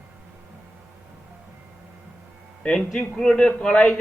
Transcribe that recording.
অ্যান্টিক্রোডের কড়াই।